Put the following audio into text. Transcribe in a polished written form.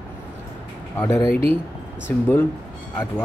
Order ID, symbol at